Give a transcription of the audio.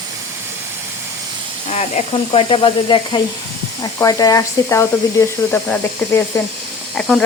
আর এখন কয়টা বাজে দেখাই, আর কয়টায় আসছি তাও তো ভিডিও শুরুতে আপনারা দেখতে পেয়েছেন। এখন।